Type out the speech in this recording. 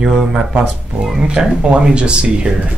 You my passport. Okay, well, let me just see here.